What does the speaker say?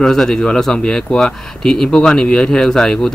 Process တွေသူကလောက်ဆောင်ပြီးကိုကဒီ input ကနေပြီးရိုက်ထည့်တဲ့ဥစ္စာတွေကို။